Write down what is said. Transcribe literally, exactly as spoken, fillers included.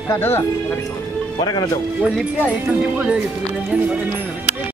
দাদা পরে কেন দাও? ওই লিফটে একটু ডিপ করে গেছিল, নিয়ে।